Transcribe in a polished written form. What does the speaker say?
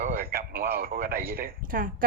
เขาก็กลับหัวเอา เขาก็ได้อยู่เด้ ค่ะ